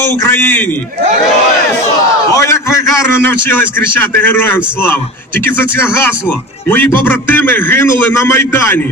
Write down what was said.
Україні! О, як ви гарно навчились кричати "Героям слава!" Тільки за це гасло мої побратими гинули на Майдані.